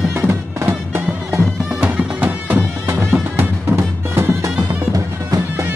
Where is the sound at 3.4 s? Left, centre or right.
Right.